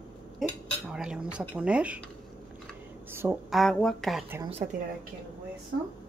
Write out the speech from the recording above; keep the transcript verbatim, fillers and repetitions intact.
Ahora le vamos a poner su aguacate. Vamos a tirar aquí el hueso.